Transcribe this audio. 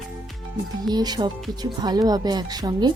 দিয়ে সব কিছু ভালোভাবে একসঙ্গে।